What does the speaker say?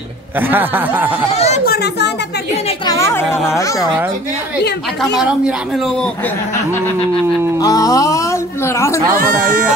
Ah, con razón anda perdido en el trabajo. Ah, cabal. A camarón, míramelo vos. Ay, Florando. Ah, por ahí.